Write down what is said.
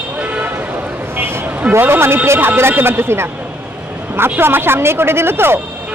গরম, আমি প্লেট হাতে রাখতে পারতেছি না, মাত্র আমার সামনেই করে দিল তো।